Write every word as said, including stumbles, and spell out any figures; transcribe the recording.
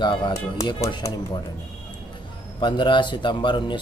का आगाज़ हुआ? ये क्वेश्चन इंपॉर्टेंट है। पंद्रह सितंबर उन्नीस।